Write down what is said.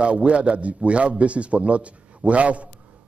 Aware that we have basis for not, we have.